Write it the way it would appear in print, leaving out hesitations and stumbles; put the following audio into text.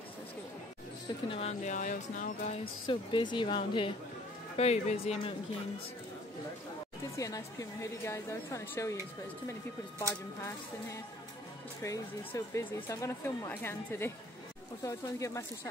Let's go. Just looking around the aisles now, guys. So busy around here. Very busy in Milton Keynes. I did see a nice Puma hoodie, guys. I was trying to show you, but there's too many people just barging past in here. It's crazy, it's so busy. So I'm going to film what I can today. Also, I just want to give a massive shout